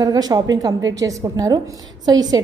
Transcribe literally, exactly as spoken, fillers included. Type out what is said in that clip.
Shopping complete చేసుకుంటున్నారు. So ఈ set.